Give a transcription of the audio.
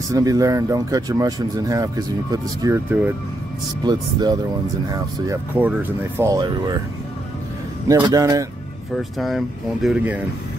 Lesson to be learned, don't cut your mushrooms in half, because when you put the skewer through it, it splits the other ones in half, so you have quarters and they fall everywhere. Never done it, first time, won't do it again.